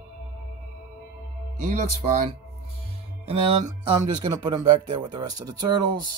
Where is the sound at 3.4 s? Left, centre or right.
Centre.